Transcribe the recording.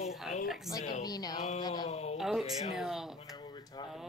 Like a vino. Oh, okay. Oat milk. I wonder what we're talking.